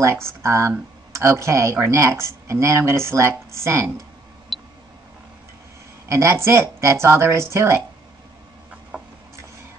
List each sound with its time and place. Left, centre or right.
0.0 s speech: right
4.5 s a sound: centre
6.0 s speech: right